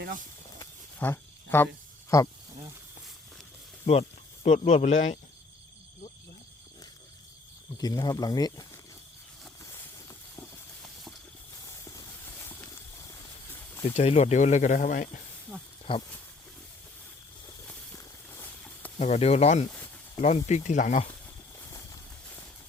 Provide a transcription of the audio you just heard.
เนาะ ฮะ ครับ ครับ ลวด ลวด ลวดไปเลยไอ้ กินนะครับหลังนี้ เดี๋ยวใจ๊ลวดเดียวเลยก็ได้ครับไอ้ ครับ แล้วก็เดี๋ยวร่อน ร่อนปิ๊กทีหลังเนาะ